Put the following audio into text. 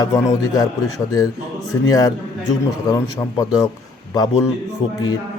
গণ অধিকার পরিষদের সিনিয়র যুগ্ম সাধারণ সম্পাদক বাবুল ফকির।